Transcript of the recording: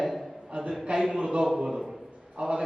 ಅದ್ರ ಕೈ ಮುರಿದೋಗ್ಬೋದು. ಅವಾಗ.